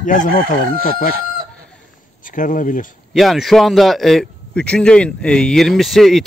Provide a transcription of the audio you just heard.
Yazın ortalarında toprak çıkarılabilir. Yani şu anda 3. ayın 20'si.